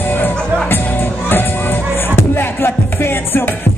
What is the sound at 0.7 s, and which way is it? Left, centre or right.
Music, left.